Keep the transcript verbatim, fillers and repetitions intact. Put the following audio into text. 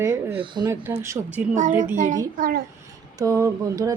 কোনো একটা সবজির মধ্যে দিয়ে দিই। তো বন্ধুরা।